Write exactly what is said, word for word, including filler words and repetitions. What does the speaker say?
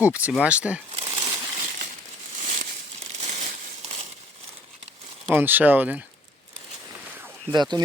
Купці, бачите? Он ще один. Де то?